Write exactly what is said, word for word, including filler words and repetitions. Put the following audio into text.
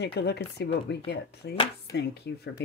Take a look and see what we get, please. Thank you for being.